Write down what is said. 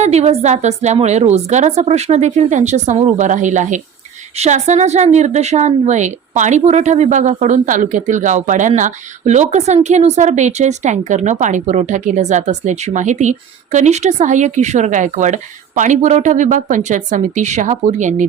दिवस जात असल्यामुळे रोजगाराचा प्रश्न देखील त्यांच्यासमोर उभा राहिला आहे. शासनाच्या निर्देशान्वये पाणीपुरवठा विभागाकडून तालुक्यातील गावपाड्यांना लोकसंख्येनुसार 42 टँकरनं पाणीपुरवठा केला जात असल्याची माहिती कनिष्ठ सहाय्यक किशोर गायकवाड, पाणीपुरवठा विभाग, पंचायत समिती शहापूर यांनी.